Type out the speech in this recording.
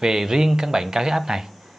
Về riêng căn bệnh cao huyết áp này.